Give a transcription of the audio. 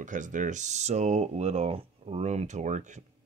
Because there's so little room to work.